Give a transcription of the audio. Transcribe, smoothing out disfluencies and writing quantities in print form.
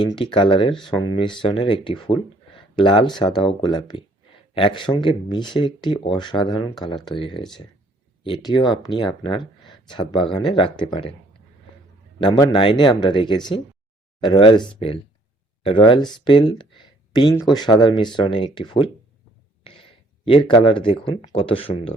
তিনটি কালারের সংমিশ্রণের একটি ফুল, লাল, সাদা ও গোলাপি একসঙ্গে মিশে একটি অসাধারণ কালার তৈরি হয়েছে। এটিও আপনি আপনার ছাদ বাগানে রাখতে পারেন। নাম্বার 9-এ আমরা রেখেছি royal spell. Royal spell pink ও সাদার মিশ্রণে একটি ফুল। এর কালার দেখুন কত সুন্দর।